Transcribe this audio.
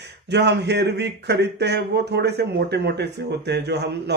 जो हम hair wig खरीदते हैं वो थोड़े से मोटे मोटे से होते हैं, जो हम